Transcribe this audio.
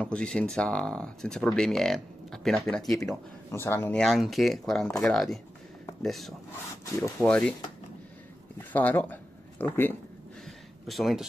Così senza problemi, è appena appena tiepido, non saranno neanche 40 gradi. Adesso tiro fuori il faro, eccolo qui. In questo momento.